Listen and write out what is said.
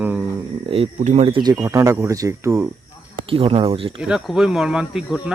এই পুটিমারিতে যে ঘটনাটা ঘটেছে, একটু কি ঘটনাটা ঘটেছে? এটা খুবই মর্মান্তিক ঘটনা।